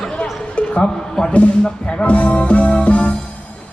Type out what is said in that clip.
ครับก่อนจะเป็นรับแขกรับ